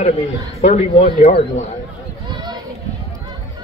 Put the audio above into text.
Academy 31-yard line.